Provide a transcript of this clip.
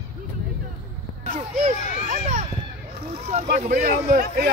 Pak hem in je handen. In je